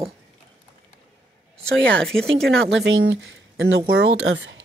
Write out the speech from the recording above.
So yeah, if you think you're not living in the world of